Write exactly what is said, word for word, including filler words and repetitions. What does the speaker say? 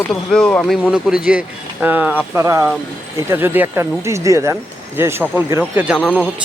ভাবেও আমি মনে করি যে আপনারা এটা যদি একটা নোটিশ দিয়ে দেন যে সকল গ্রাহককে জানানো হচ্ছে।